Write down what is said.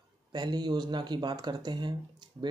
पहली योजना की बात करते हैं।